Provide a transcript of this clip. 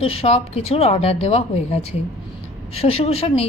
সব কিছুর অর্ডার দেওয়া হয়ে গেছে। শশিভূষণ।